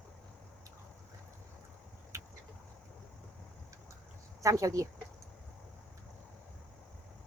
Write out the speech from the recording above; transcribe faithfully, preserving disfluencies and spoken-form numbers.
ซ้ำเขียวดี